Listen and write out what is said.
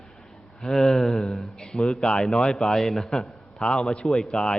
มือกายน้อยไปนะเท้ามาช่วยกาย